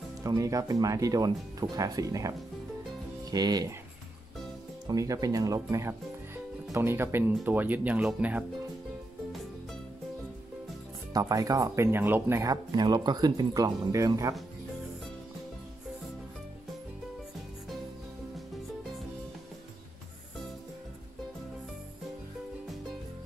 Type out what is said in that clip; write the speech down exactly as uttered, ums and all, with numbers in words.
ตรงนี้ก็เป็นไม้ที่โดนถูกทาสีนะครับ โอเค ตรงนี้ก็เป็นยางลบนะครับ ตรงนี้ก็เป็นตัวยึดยางลบนะครับ ต่อไปก็เป็นยางลบนะครับยางลบก็ขึ้นเป็นกล่องเหมือนเดิมครับ